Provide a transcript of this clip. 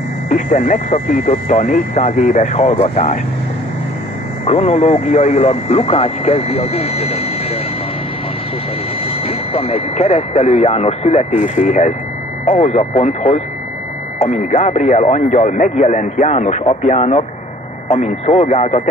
Isten megszakította a 400 éves hallgatást. Kronológiailag Lukács kezdi az Újszövetséget. Visszamegy Keresztelő János születéséhez, ahhoz a ponthoz, amint Gábriel angyal megjelent János apjának, amint szolgált a